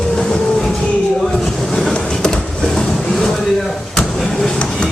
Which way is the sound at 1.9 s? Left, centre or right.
Centre.